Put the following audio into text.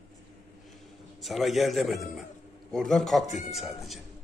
Sana gel demedim ben. Oradan kalk dedim sadece.